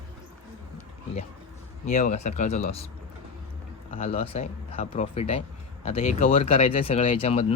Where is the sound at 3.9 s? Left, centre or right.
Centre.